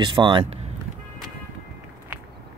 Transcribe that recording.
Just fine.